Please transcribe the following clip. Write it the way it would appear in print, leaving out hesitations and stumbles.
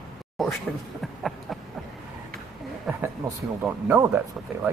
Portion. Most people don't know that's what they like.